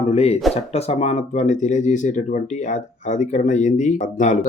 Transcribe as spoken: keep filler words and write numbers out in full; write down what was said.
చట్ట సమానత్వాన్ని తెలియజేసేటటువంటి అధికరణ ఏంది? పద్నాలుగు.